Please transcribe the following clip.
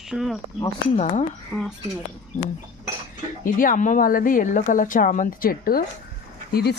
వస్తుందా? వస్తున్నారు. ఇది అమ్మ వాళ్ళది ఎల్లో కలర్ చామంతి చెట్టు. ఇది.